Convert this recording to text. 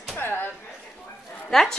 Shut up. That.